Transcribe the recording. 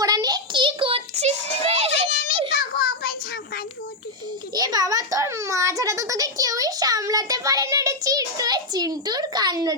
নিয়ে কি করছিস রে? এ বাবা, তোর মা ছাড়া তো তোকে কেউই সামলাতে পারে না রে চিন্টু। এই চিন্টুর কান্না।